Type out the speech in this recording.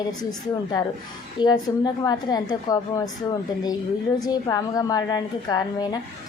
ఎదురు చూస్తూ ఉంటారు. ఇక సుమనకు మాత్రం ఎంతో కోపం వస్తూ ఉంటుంది. విలోజీ పాముగా మారడానికి కారణమైన.